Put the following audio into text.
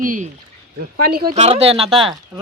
Pani koi. Aro de na da.